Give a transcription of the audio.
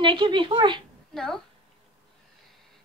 Naked before? No.